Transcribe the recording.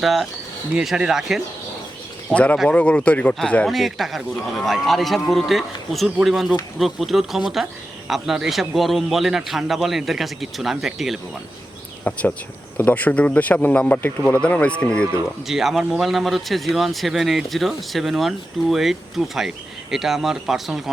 নিয়ে সারি রাখেন। যারা বড় গরু তৈরি করতে চায় আর কি। অনেক টাকার গরু হবে ভাই। আর এসব গরুতে প্রচুর পরিমাণ রোগ প্রতিরোধ ক্ষমতা, আপনার এসব গরম বলেন আর ঠান্ডা বলেন, এদের কাছে কিচ্ছু না, আমি প্র্যাকটিক্যালি প্রমাণ। আচ্ছা আচ্ছা, তো দর্শকদের উদ্দেশ্যে আপনার নাম্বারটা একটু বলে দেন, আমরা স্ক্রিনে দিয়ে দেবো। জি, আমার মোবাইল নাম্বার হচ্ছে 01780712825। এটা আমার পার্সোনাল।